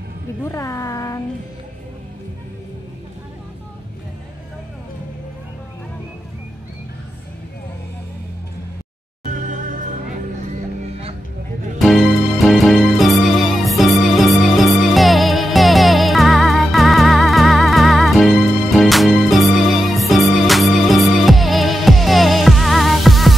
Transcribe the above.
Liburan.